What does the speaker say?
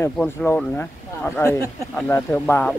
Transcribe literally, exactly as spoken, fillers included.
ប្រពន្ធស្លូតណាអត់អីអត់ដែលធ្វើបាប។